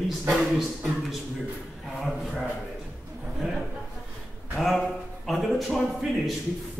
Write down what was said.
Least longest in this room, and I'm proud of it. Okay? I'm going to try and finish with